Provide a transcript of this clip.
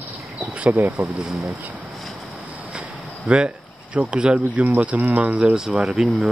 Kuksa da yapabilirim belki. Ve çok güzel bir gün batımı manzarası var. Bilmiyorum.